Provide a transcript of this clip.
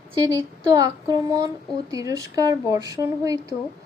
যে নিত্য আক্রমণ ও তিরস্কার বর্ষণ হইত,